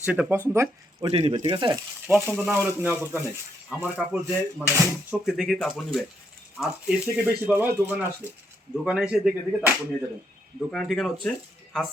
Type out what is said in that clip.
সেটা পছন্দ হয় ওইটাই নিবে, ঠিক আছে? পছন্দ না হলে তো নেওয়ার দরকার নেই। আমার কাপড় যে মানে চোখকে দেখে তারপর নিবে। আর এর থেকে বেশি ভালো হয় দোকানে আসলে, দোকানে এসে দেখে দেখে তারপর নিয়ে যাবেন। দোকানের ঠিকানা হচ্ছে।